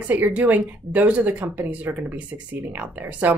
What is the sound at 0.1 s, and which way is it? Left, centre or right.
Speech, right.